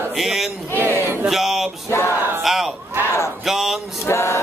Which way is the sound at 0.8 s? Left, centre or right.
Right.